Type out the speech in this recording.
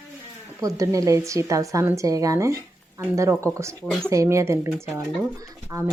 పొద్దున్నే లేచి తలస్నానం చేయగానే అందరూ ఒక్కొక్క స్పూన్ సేమియా తినిపించేవాళ్ళు. ఆమె.